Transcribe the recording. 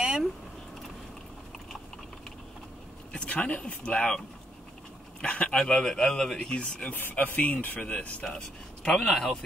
It's kind of loud. I love it. I love it. He's a fiend for this stuff. It's probably not healthy.